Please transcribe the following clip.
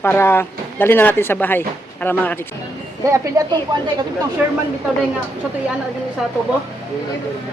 Para dalhin na natin sa bahay para mga kachiks. Day apil atong kuan day katong Sherman bitaw day nga sa to iana yung sa tubo.